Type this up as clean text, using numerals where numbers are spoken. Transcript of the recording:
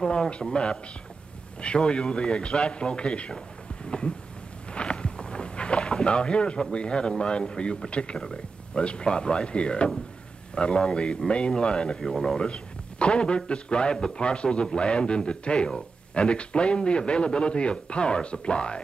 Along some maps to show you the exact location. Now, here's what we had in mind for you particularly. This plot right here, right along the main line, if you will notice. Colbert described the parcels of land in detail and explained the availability of power supply.